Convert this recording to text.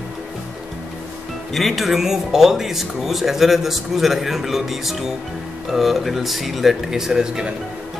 You need to remove all these screws as well as the screws that are hidden below these two little seal that Acer has given.